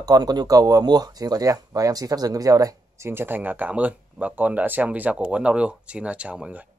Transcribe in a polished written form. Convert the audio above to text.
Con có nhu cầu mua xin gọi cho em và em xin phép dừng cái video đây. Xin chân thành cảm ơn bà con đã xem video của Huấn Audio. Xin chào mọi người.